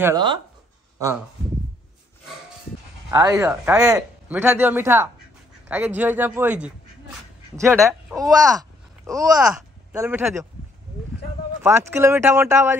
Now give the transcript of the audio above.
ଖେଳ। ହଁ, ଆଇଛ କାକେ ମିଠା ଦିଅ, ମିଠା କାକେ। ଝିଅ ହେଇଛି ନା ପୁଅ ହେଇଛି? ଝିଅଟା। ୱାହ ୱାହ, ତାହେଲେ ମିଠା ଦିଅ। 5 କିଲୋ ମିଠା ବଣ୍ଟା ହବ।